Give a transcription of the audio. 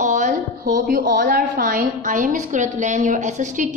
All, hope you all are fine. I am Ms. Quratulain, your SST